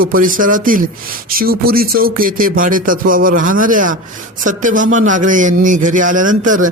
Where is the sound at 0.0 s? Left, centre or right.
Right.